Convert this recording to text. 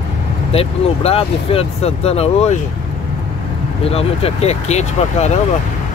Tempo nublado em Feira de Santana hoje. Geralmente aqui é quente pra caramba.